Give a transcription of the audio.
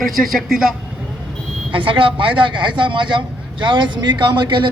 शक्तीला आणि सगळा फायदा घ्यायचा माझ्या. ज्यावेळेस मी कामं केले.